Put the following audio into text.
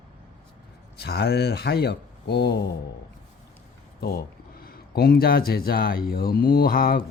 잘하였고, 또 공자 제자 여무하고.